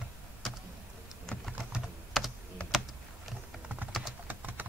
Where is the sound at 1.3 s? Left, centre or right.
Centre.